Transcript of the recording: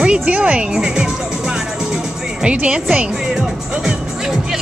What are you doing? Are you dancing?